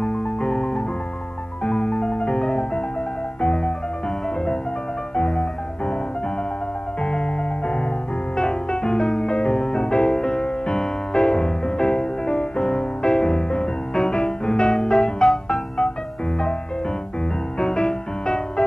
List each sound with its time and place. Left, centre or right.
0.0 s music: left
5.1 s music: centre
7.0 s music: left
17.6 s music: centre